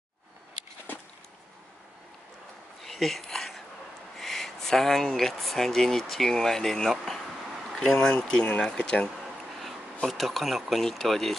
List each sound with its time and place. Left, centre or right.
2.8 s a sound: centre
4.2 s speech: centre
8.3 s speech: centre
10.0 s speech: centre